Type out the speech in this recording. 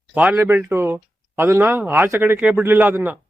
Parliament ಅದನ್ನ ಆಚೆ ಕಡೆಗೆ ಬಿಡಲಿಲ್ಲ ಅದನ್ನ.